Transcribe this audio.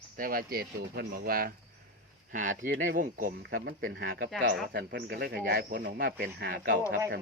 แต่ว่าเจตูเพิ่นบอกว่า หาที่ในวงกลมครับมันเป็นหากับเก้าว่าซั่นเพิ่นก็เลยขยายผลออกมาเป็นหาเก้าครับท่าน